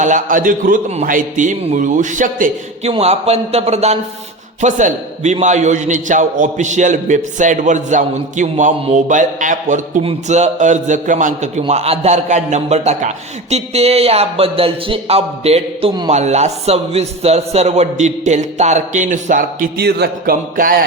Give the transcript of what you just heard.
अधिकृत माहिती मिळू शकते किंवा पंतप्रधान फसल विमा योजनेच्या ऑफिशियल वेबसाईटवर जाऊन किंवा मोबाईल ॲपवर तुमचं अर्ज क्रमांक किंवा आधार कार्ड नंबर टाका. तिथे याबद्दलची अपडेट तुम्हाला सविस्तर सर्व डिटेल, तारखेनुसार किती रक्कम काय.